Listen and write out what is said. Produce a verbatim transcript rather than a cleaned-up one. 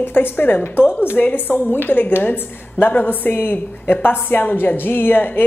Que tá esperando. Todos eles são muito elegantes, dá pra você é, passear no dia a dia.